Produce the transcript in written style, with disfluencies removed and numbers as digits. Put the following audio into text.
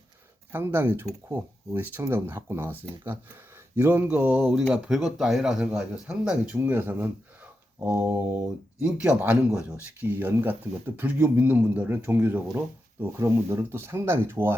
상당히 좋고 우리 시청자분들 갖고 나왔으니까 이런 거 우리가 별것도 아니라 생각하죠. 상당히 중국에서는 인기가 많은 거죠. 특히 연 같은 것도 불교 믿는 분들은 종교적으로 또 그런 분들은 또 상당히 좋아.